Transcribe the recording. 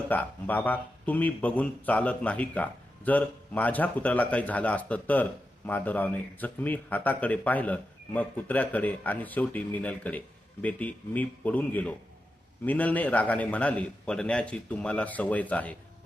का? बाबा, तुम्ही बघून चालत नाही का? जर माझ्या कुत्र्याला काही झालं असतं तर? माधवरावने जखमी हाताकडे पाहिलं, मग कुत्र्याकडे आणि शेवटी मिनलकडे. बेटी, मी पडून गेलो. मिनलने रागाने म्हणाली, पडण्याची तुम्हाला सवयच आहे.